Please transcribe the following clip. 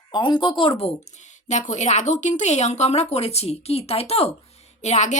অঙ্ক করব। দেখো, এর আগেও কিন্তু এই অঙ্ক আমরা করেছি, কি তাই তো? এর আগে।